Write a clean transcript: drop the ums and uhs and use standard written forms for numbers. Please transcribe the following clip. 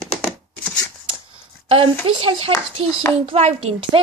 This has HTC engraved into it.